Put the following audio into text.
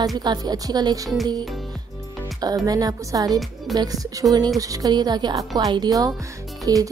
आज भी काफ़ी अच्छी कलेक्शन थी। मैंने आपको सारे बैग्स शो करने की कोशिश करी है ताकि आपको आइडिया हो कि।